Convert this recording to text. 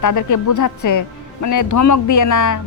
তাদেরকে বোঝাচ্ছে, মানে ধমক দিয়ে না।